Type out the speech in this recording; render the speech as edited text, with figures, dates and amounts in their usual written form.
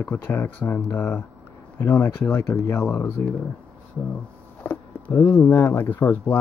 Liquitex, and I don't actually like their yellows either. So, but other than that, like as far as